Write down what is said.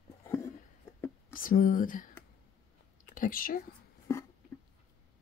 Smooth texture.